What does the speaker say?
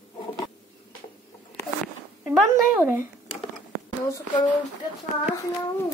बंद नहीं हो रहा है। 200 करोड़ रुपया कहाँ से लाऊं?